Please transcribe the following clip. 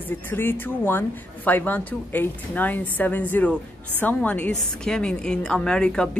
321-512-8970. Someone is scamming in America.